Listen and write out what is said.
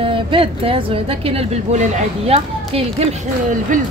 باداز، وهذا كاينه البلبوله العادية، كاين القمح البلدي.